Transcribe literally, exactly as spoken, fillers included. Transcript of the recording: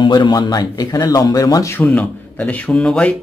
লম্বের মান নাই, এখানে লম্বের মান শূন্য, তাহলে শূন্য বাই।